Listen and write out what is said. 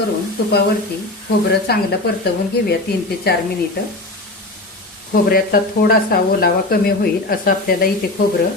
करून तुपावरती खोबरं चांगलं परतवून घेऊया 3 ते 4 मिनिटं. खोबऱ्याचा थोडासा ओलावा कमी होईल असं आपल्याला इथे खोबरं.